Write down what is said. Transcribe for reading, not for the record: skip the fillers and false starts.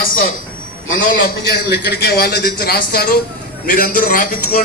రాస్తారు. మన వాళ్ళు అప్లికేషన్లు ఇక్కడికే వాళ్ళే తెచ్చి రాస్తారు. మీరందరూ రాపించుకోండి.